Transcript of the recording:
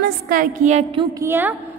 नमस्कार किया। क्यों किया?